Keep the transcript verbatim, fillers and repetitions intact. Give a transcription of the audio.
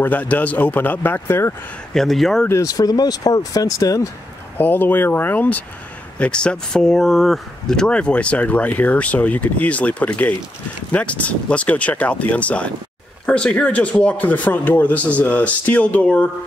Where that does open up back there. And the yard is, for the most part, fenced in all the way around, except for the driveway side right here, so you could easily put a gate. Next, let's go check out the inside. All right, so here I just walked to the front door. This is a steel door.